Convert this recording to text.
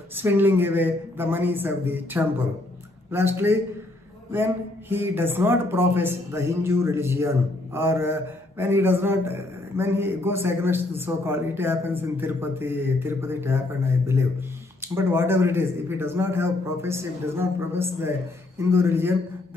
Swindling away the monies of the temple. Lastly, when he does not profess the Hindu religion, or when he does not, when he goes against the so-called, it happens in Tirupati it happened, I believe. But whatever it is, if he does not have profess, if he does not profess the Hindu religion,